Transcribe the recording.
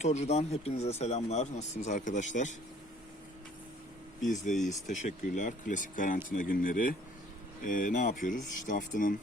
Motorcu'dan hepinize selamlar. Nasılsınız arkadaşlar? Biz de iyiyiz. Teşekkürler. Klasik karantina günleri. Ne yapıyoruz? İşte haftanın